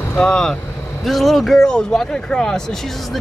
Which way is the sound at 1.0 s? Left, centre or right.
Centre.